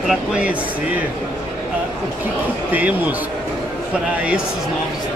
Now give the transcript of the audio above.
Para conhecer o que temos para esses novos.